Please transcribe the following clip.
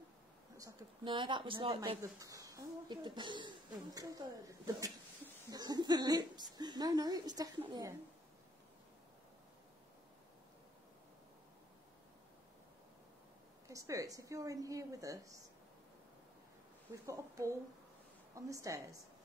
That was like a... No, that was like the lips. No, it was definitely Yeah. Okay, spirits, if you're in here with us, we've got a ball on the stairs.